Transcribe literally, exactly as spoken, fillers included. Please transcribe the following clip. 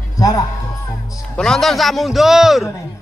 Jarak. Penonton sak mundur.